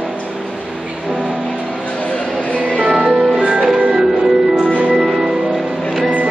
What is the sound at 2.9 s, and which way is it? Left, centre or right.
Music, centre.